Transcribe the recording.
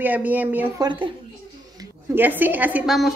Bien, bien fuerte. Y así vamos.